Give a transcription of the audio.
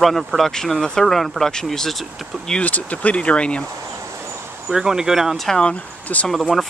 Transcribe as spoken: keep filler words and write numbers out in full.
Run of production, and the third run of production uses used depleted uranium. We're going to go downtown to some of the wonderful